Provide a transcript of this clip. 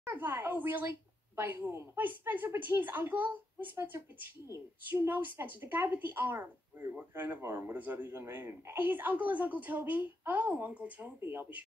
Oh, really? By whom? By Spencer Patine's uncle. Who's Spencer Patine? You know Spencer, the guy with the arm. Wait, what kind of arm? What does that even mean? His uncle is Uncle Toby. Oh, Uncle Toby. I'll be sure.